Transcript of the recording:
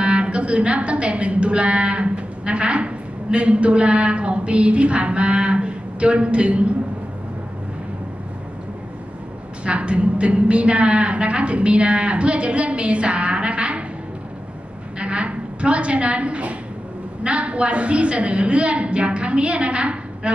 ณก็คือนับตั้งแต่1ตุลานะคะ1ตุลาของปีที่ผ่านมาจนถึง มีนานะคะถึงมีนาเพื่อจะเลื่อนเมษานะคะ เพราะฉะนั้นณวันที่เสนอเลื่อนอย่างครั้งนี้นะคะเรา